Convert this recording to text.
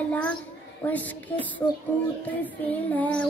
على وشك السقوط في الهواء.